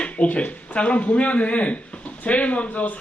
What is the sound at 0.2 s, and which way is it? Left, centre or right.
A man's voice, left.